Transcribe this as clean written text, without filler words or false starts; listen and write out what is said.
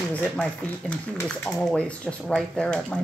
He was at my feet, and he was always just right there at my